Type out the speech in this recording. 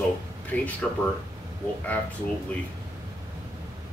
So paint stripper will absolutely